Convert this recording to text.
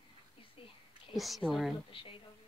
You see, He's snoring.